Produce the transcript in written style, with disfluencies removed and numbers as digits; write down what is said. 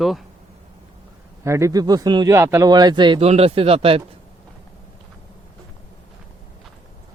तो ह्या डीपीपासून उजव्या हाताला वळायचं आहे. दोन रस्ते जात आहेत.